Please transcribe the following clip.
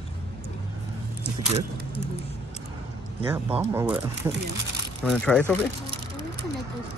Is it good? Mm-hmm. Yeah, bomb or what? Yeah. You want to try it, Sophie?